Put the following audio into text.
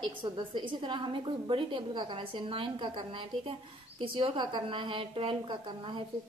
110। इसी तरह हमें कोई बड़ी टेबल का करना है, जैसे 9 का करना है, ठीक है, किसी और का करना है, 12 का करना है,